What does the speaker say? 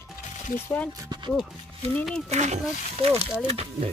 This one. Ini nih, teman-teman. Tuh, darling.